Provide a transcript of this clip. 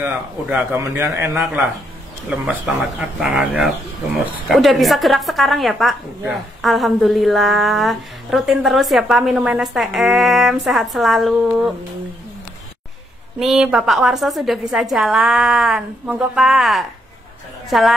Ya, udah agak mendingan, enak lah. Lemas tangannya, lemas kakinya. Udah bisa gerak sekarang ya, Pak? Udah. Alhamdulillah. Rutin terus ya, Pak, minum NSTM, sehat selalu. Nih, Bapak Warso sudah bisa jalan. Monggo, Pak. Jalan.